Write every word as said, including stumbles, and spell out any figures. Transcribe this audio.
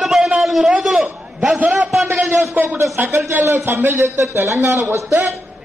నలభై నాలుగు రోజులు దసరా పండుగ చేసుకోకుండా సకల జిల్లా సమ్మె చేస్తే తెలంగాణ వస్తే.